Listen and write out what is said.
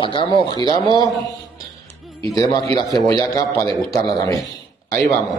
Sacamos, giramos y tenemos aquí la cebollaca para degustarla también. Ahí vamos.